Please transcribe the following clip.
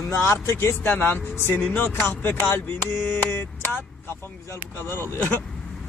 Artık istemem senin o kahpe kalbini. Çat. Kafam güzel bu kadar oluyor.